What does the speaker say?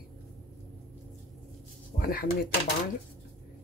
وأنا حميت طبعا.